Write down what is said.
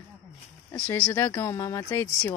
那随时都要跟我妈妈在一起玩。